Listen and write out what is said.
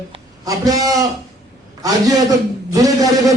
आपल्या आजी आता जुने कार्यकर्ते.